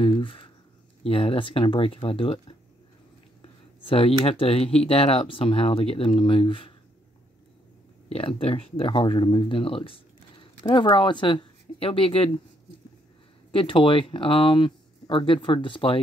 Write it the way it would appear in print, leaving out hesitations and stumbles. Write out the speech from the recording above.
Move. Yeah, that's going to break if I do it. So you have to heat that up somehow to get them to move. Yeah, they're harder to move than it looks. But overall, it'll be a good toy, or good for display.